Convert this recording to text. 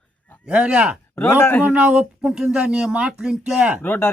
ఏరా, లోకమన్నా ఒప్పుకుంటుందా నీ మాటలు వింటే? రోడ్డు.